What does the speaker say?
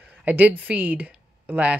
I did feed last.